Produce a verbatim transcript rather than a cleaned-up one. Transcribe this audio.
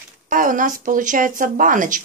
Такая у нас получается баночка.